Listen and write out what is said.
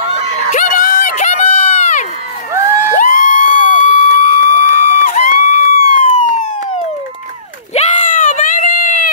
Come on, come on! Woo! Yeah, baby!